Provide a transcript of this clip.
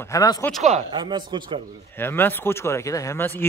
Hammasi qo'chqor. Hammasi qo'chqor bular. Hammasi qo'chqor akalar, hammasi.